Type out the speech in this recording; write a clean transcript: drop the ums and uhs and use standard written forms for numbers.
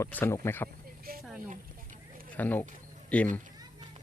สนุกไหมครับ สนุก สนุก อิ่ม